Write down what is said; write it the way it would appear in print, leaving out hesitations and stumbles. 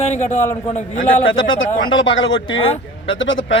కట్టాలనుకోండి. అంటే పెద్ద పెద్ద కొండలు పగలగొట్టి పెద్ద పెద్ద.